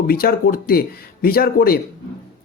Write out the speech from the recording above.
বিচার করে।